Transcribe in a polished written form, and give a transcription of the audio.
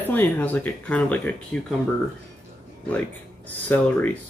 Definitely has like a kind of like a cucumber, like celery.